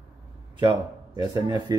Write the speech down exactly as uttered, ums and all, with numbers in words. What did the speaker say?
Tchau. Essa é minha filha.